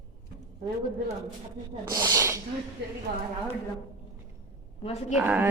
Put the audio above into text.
আমি দিলাম।